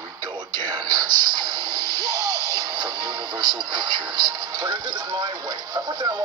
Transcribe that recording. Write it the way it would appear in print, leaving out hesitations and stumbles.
We go again. From Universal Pictures. We're gonna do this my way. I put down.